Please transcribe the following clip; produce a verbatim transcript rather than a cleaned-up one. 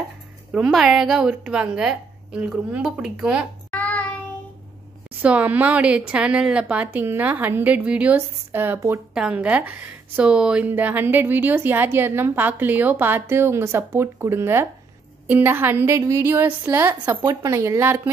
ரொம்ப அழகாக உருட்டுவாங்க, எங்களுக்கு ரொம்ப பிடிக்கும். ஸோ அம்மாவுடைய சேனலில் பார்த்தீங்கன்னா ஹண்ட்ரட் வீடியோஸ் போட்டாங்க. ஸோ இந்த ஹண்ட்ரட் வீடியோஸ் யார் யாரெல்லாம் பார்க்கலையோ பார்த்து உங்கள் சப்போர்ட் கொடுங்க. இந்த ஹண்ட்ரட் வீடியோஸில் சப்போர்ட் பண்ண எல்லாருக்குமே.